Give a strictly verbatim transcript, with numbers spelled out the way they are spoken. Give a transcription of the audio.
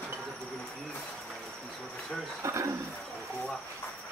Peace, peace officers, sounkowa.